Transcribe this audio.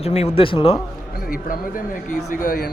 మీ ఉద్దేశంలో? అంటే ఇప్పుడు అమ్మితే మీకు ఈజీగా.